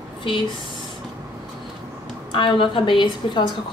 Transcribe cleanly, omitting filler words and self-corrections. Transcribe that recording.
Fiz... Ah, eu não acabei esse por causa que eu